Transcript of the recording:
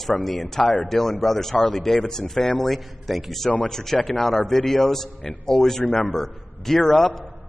From the entire Dillon Brothers Harley-Davidson family, thank you so much for checking out our videos, and always remember, gear up,